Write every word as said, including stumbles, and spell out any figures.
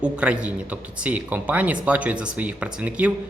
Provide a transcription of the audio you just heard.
Україні. Тобто ці компанії сплачують за своїх працівників.